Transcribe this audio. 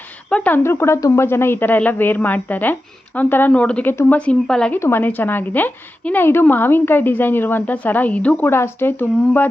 But ಅಂದರೂ ಕೂಡ ತುಂಬ ಜನ ಈ ಥರ ಎಲ್ಲ ವೇರ್ ಮಾಡ್ತಾರೆ. ಒಂಥರ ನೋಡೋದಕ್ಕೆ ತುಂಬ ಸಿಂಪಲಾಗಿ ತುಂಬಾ ಚೆನ್ನಾಗಿದೆ. ಇನ್ನು ಇದು ಮಾವಿನಕಾಯಿ ಡಿಸೈನ್ ಇರುವಂಥ ಸರ, ಇದು ಕೂಡ ಅಷ್ಟೇ ತುಂಬ.